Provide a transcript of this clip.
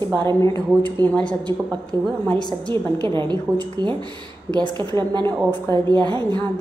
12 minute हो चुकी है हमारी सब्जी को पकते हुए। हमारी सब्जी बनके रेडी हो चुकी है। गैस के फ्लेम मैंने ऑफ कर दिया है। यहाँ।